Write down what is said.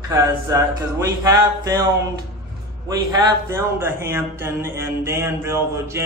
Cause we have filmed a Hampton in Danville, Virginia.